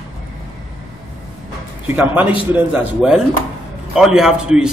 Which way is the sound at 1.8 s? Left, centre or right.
Centre.